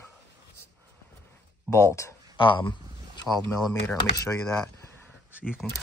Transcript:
Bolt, 12 millimeter. Let me show you that so you can.